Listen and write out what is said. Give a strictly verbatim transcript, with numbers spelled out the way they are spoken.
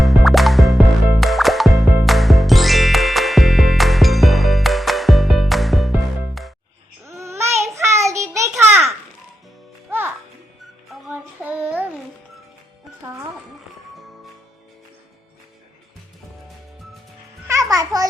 ไม่พาลิตด้วยค่ะ ก็ เอามาคืน ช้อน ห้าบาทพอ